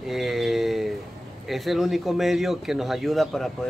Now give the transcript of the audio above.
Es el único medio que nos ayuda para poder.